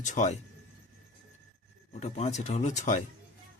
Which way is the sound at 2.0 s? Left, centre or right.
Left.